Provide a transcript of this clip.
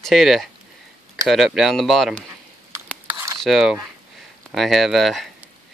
Potato cut up down the bottom. So I have a